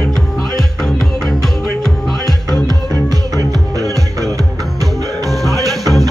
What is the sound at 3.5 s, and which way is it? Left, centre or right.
Music, right.